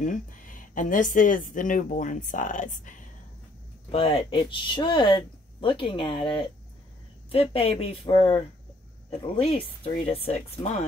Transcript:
And this is the newborn size. But it should, looking at it, fit baby for at least 3 to 6 months.